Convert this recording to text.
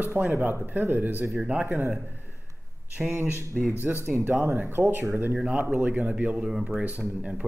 Point about the pivot is if you're not going to change the existing dominant culture, then you're not really going to be able to embrace and